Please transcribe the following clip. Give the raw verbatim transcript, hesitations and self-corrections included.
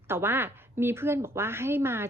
แต่ว่ามีเพื่อนบอกว่าให้มา